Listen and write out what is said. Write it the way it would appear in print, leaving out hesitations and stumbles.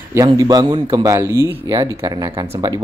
Yang dibangun kembali ya dikarenakan sempat.